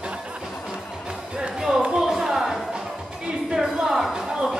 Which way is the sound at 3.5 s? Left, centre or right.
Centre.